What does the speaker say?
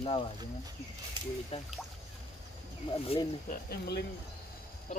ឡូវអញ្ចឹង យូរទៅមើលលិន អេមលិន។